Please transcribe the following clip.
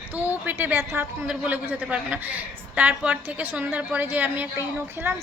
পেটে ব্যথা তোমাদের বলে বোঝাতে পারবো না। তারপর থেকে সন্ধ্যার পরে যে আমি একটা ইনো খেলাম।